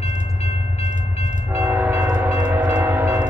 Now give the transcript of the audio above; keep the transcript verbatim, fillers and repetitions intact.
(no speech)